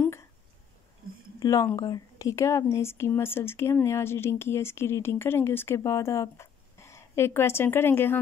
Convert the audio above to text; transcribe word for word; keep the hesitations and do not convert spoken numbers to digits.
Longer. ठीक है, आपने इसकी मसल्स की हमने आज रीडिंग की है, इसकी रीडिंग करेंगे। उसके बाद आप एक क्वेश्चन करेंगे हम।